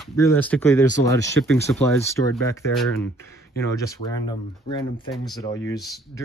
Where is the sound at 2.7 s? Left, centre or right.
Centre.